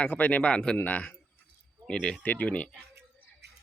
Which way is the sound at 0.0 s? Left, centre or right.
Centre.